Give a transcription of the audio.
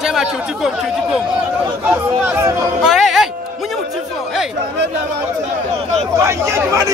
Chairman, tweti kom, tweti kom. Oh, hey, hey, munyi mu tifo, hey.